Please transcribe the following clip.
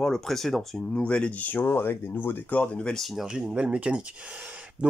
Le précédent. C'est une nouvelle édition avec des nouveaux décors, des nouvelles synergies, des nouvelles mécaniques.